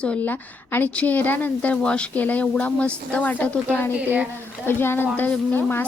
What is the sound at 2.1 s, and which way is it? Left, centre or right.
Speech, left.